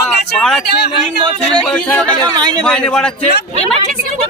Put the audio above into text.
বাড়াচ্ছে না, 3 বছর ছাড়া মাইনে বাড়াচ্ছে। এমার্জেন্সি যদি।